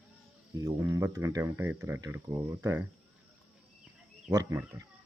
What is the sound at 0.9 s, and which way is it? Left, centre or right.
Speech, right.